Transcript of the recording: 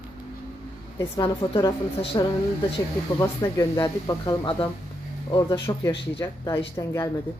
Esma'nın fotoğrafını, saçlarını da çektik, babasına gönderdik. Bakalım adam orada şok yaşayacak. Daha işten gelmedi.